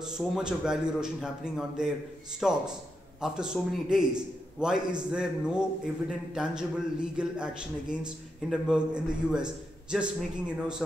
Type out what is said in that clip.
So much of value erosion happening on their stocks after so many days. Why is there no evident, tangible legal action against Hindenburg in the US? Just making,